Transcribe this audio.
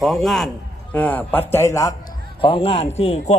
ของงาน ปัจจัยหลักของงานคือความ